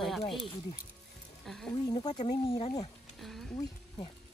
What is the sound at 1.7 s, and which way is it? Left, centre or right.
Speech, centre.